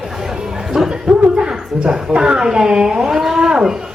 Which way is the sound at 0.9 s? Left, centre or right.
Right.